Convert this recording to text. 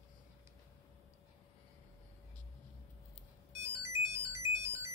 (no speech)